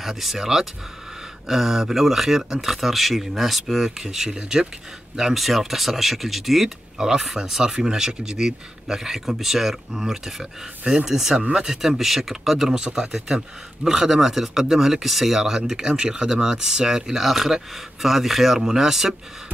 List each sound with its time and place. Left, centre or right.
0.0 s speech: centre
10.8 s speech: right
11.1 s speech: centre